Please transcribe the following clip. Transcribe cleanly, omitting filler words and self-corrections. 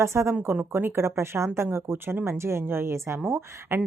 ప్రసాదం కొనుక్కొని ఇక్కడ ప్రశాంతంగా కూర్చొని మంచిగా ఎంజాయ్ చేసాము. అండ్.